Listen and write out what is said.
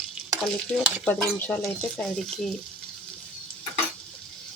కలిపి ఒక 10 నిమిషాలు అయితే సైడ్కి.